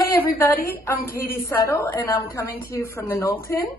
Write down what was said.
Hey everybody, I'm Katie Settle and I'm coming to you from the Knowlton.